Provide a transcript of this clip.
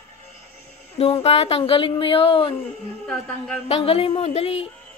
Doon ka, tanggalin mo yon. Ito, tanggal mo. Tanggalin mo, dali.